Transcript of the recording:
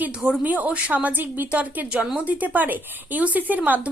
ধর্মীয় ও সামাজিক বিতর্কের জন্ম দিতে পারে। ইউসিসির মাধ্যমে।